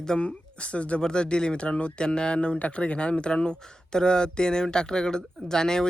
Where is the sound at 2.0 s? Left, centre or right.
Left.